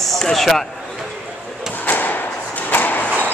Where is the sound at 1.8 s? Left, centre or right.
Left.